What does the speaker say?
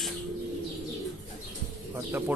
Ahorita por